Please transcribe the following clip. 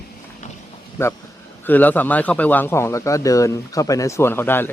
แบบคือเราสามารถเข้าไปวางของแล้วก็เดินเข้าไปในสวนเขาได้เลย